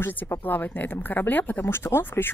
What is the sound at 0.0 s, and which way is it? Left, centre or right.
Speech, left.